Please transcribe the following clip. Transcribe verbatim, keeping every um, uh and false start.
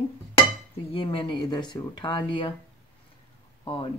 तो ये मैंने इधर से उठा लिया और।